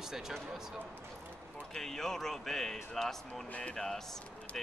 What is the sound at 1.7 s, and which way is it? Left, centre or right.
A man's voice, centre.